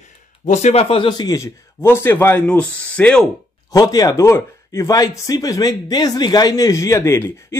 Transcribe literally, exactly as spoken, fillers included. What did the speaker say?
Você vai fazer o seguinte, você vai no seu roteador e vai simplesmente desligar a energia dele. E